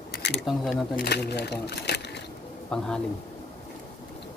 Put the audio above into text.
Butang sa nato ni diri atong panghaling.